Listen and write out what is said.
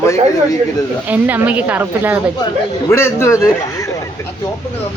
ഭയങ്കര വീക്ക്നെസ്സാ. എന്റെ അമ്മയ്ക്ക് കറുപ്പില്ലാതെ പറ്റി. ഇവിടെ എന്തുവാ ഇത്?